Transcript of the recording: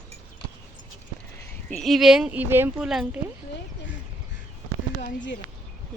ఇవేం పూలు అంటే? అంజీరా.